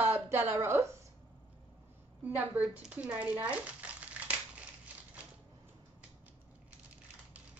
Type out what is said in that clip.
De La Rose, numbered to 299.